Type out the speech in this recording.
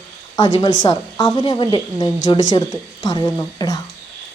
Ajmal sir അവനെ അവന്റെ നെഞ്ചോട് ചേർത്ത് പറയുന്നു, എടാ.